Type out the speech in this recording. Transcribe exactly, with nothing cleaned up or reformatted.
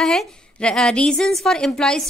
है। Reasons for employees.